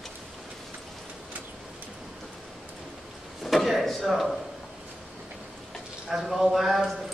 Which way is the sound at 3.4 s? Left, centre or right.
Centre.